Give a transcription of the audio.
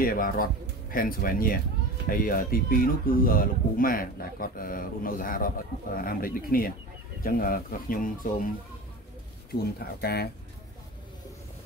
បាទរដ្ឋ Pennsylvania ហើយទី2នោះគឺលោកពូម៉ាដែលគាត់រស់នៅសហរដ្ឋអាមេរិកដូចគ្នា។អញ្ចឹងខ្ញុំសូមជូនថវិកា។